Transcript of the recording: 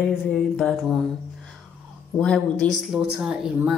Very, very bad one. Why would they slaughter a man?